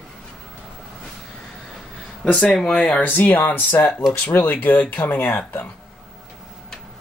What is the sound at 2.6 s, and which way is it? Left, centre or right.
Speech, left.